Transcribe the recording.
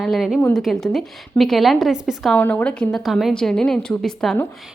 అనేది ముందుకెళ్తుంది. మీకు ఎలాంటి రెసిపీస్ కావాలన్నా కూడా కింద కమెంట్ చేయండి, నేను చూపిస్తాను.